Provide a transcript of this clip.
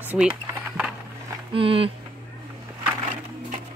Sweet.